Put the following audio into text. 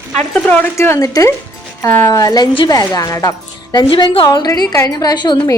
അടുത്ത പ്രോഡക്റ്റ് വന്നിട്ട് ലഞ്ച് ബാഗാണ് കേട്ടോ. Lunch bag already കഴിഞ്ഞ പ്രാവശ്യം ഒന്ന്.